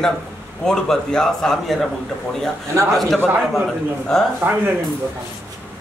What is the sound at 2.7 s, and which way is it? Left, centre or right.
Speech, right.